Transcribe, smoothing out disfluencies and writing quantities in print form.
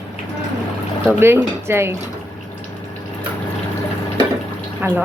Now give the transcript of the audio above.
તો બેહી જ જાય. હાલો.